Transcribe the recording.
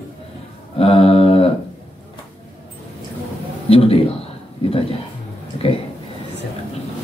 Jurdil, gitu aja. Oke.